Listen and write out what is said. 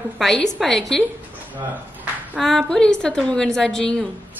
Por país, pai, aqui? Ah, por isso tá tão organizadinho.